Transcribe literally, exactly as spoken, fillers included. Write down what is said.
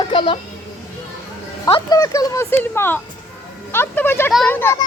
Bakalım. Atla bakalım Aselima. Atla bacaklarını.